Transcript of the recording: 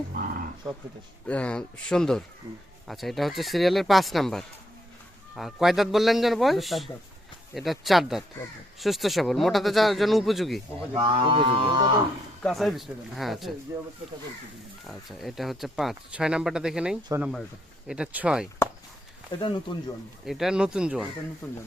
সব ফিটেস। সুন্দর। আচ্ছা, এটা হচ্ছে সিরিয়ালের 5 নাম্বার। আর কয় দাঁত বললেন যেন বয়স? চার দাঁত। এটা 4 দাঁত। সুস্থ সবল, মোটাতে যাওয়ার জন্য উপযোগী। উপযোগী। কাঁচাই বেশি। হ্যাঁ, আচ্ছা। যে অবস্থা কাঁচাই বেশি। আচ্ছা, এটা হচ্ছে 5। 6 নাম্বারটা দেখে নেই। 6 নম্বর এটা। এটা 6। এটা নতুন জন। এটা নতুন জোয়ান। এটা নতুন জন।